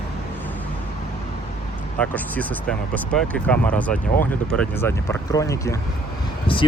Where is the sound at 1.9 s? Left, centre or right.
Centre.